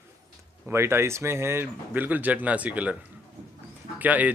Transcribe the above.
White ice में है, बिल्कुल जेट नासी कलर। क्या एज?